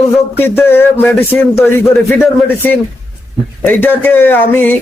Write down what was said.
প্রযুক্তিতে মেডিসিন তৈরি করে, ফিডের মেডিসিন, এইটাকে আমি।